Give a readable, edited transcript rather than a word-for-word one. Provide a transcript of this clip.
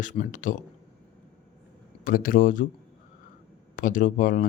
ఇన్వెస్ట్మెంట్తో ప్రతిరోజు 10 రూపాయల.